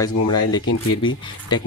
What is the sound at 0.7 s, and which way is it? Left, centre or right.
Speech, left.